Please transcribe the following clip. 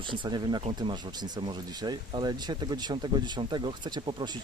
Rocznica, nie wiem, jaką ty masz rocznicę może dzisiaj, ale dzisiaj tego 10.10 chcę cię poprosić.